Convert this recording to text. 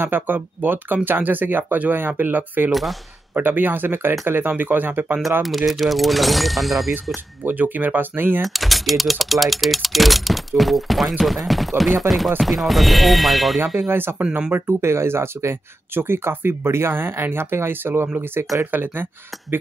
यहाँ पे आपका बहुत कम चांसेस है कि आपका जो है यहाँ पे लक फेल होगा। बट अभी यहाँ से मैं कलेक्ट कर लेता हूँ because यहाँ पे 15 मुझे जो है वो लगेंगे, 15-20 कुछ, वो जो कि मेरे पास नहीं है, ये जो सप्लाई क्रेट्स के जो वो कॉइन्स होते हैं। तो अभी यहाँ पर एक बार स्पिन और करते हैं। ओ my God, यहाँ पे गाइस अपन नंबर 2 पे गाइस आ चुके हैं, जो कि काफ़ी बढ़िया है। एंड यहाँ पे गाइस चलो हम लोग इसे कलेक्ट कर लेते हैं।